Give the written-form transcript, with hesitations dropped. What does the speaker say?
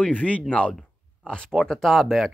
Em vídeo, Naldo. As portas estão tá abertas.